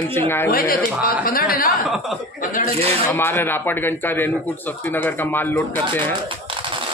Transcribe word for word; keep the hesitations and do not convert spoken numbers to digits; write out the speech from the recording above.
सिंह आए हुए हैं। ये हमारे रापटगंज का रेणुकूट शक्ति नगर का माल लोड करते हैं।